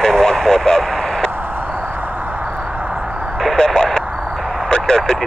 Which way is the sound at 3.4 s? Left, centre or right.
Centre.